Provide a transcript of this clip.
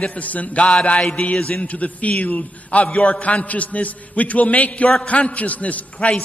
Magnificent God ideas into the field of your consciousness, which will make your consciousness Christ.